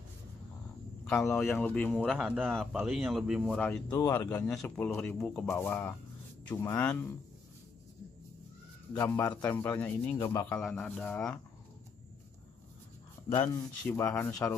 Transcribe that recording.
Kalau yang lebih murah ada, paling yang lebih murah itu harganya 10.000 ke bawah. Cuman gambar tempelnya ini nggak bakalan ada, dan si bahan sarung.